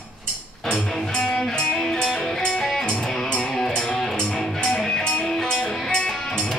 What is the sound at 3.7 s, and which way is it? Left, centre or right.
Music, centre.